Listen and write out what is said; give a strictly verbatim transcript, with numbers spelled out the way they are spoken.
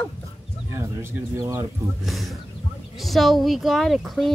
Yeah, there's gonna be a lot of poop in here. So we gotta clean.